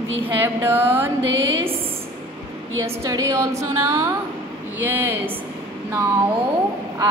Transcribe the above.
We have done this yesterday also na? Yes. Now.